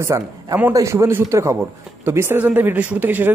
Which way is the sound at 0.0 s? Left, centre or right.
Right.